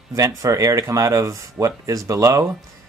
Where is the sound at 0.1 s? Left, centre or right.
Right.